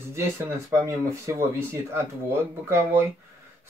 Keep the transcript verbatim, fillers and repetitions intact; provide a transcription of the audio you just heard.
Здесь у нас помимо всего висит отвод боковой.